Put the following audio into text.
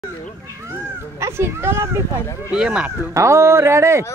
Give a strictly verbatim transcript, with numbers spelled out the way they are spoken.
આ સીટ તો લાંબી પડે. એ માટલું. હો, રેડી.